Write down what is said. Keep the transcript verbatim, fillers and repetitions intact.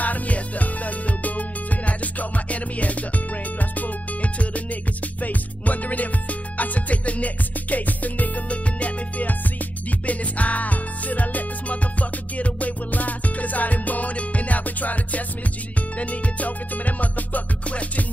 Me as the thunder rolls, and I just call my enemy as the raindrops pour into the nigga's face, wondering if I should take the next case. The nigga looking at me, fear I see deep in his eyes. Should I let this motherfucker get away with lies? Cause I didn't want him, and now he trying to test me, G. That nigga talking to me, that motherfucker question.